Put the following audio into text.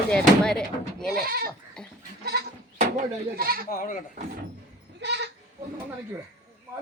ചേട്ടന്മാര് ഇങ്ങനെ.